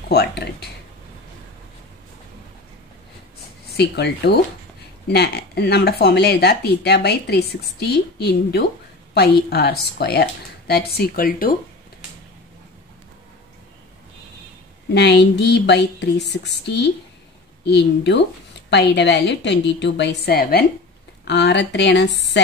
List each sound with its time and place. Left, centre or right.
0.1 s speech: left
3.7 s speech: left
15.0 s speech: left